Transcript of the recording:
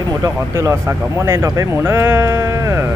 Một đó họ từ là sao có món nên rồi bé mù nữa.